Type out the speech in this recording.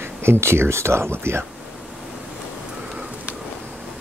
And cheers to all of you.